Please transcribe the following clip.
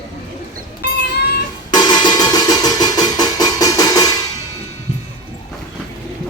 (no speech)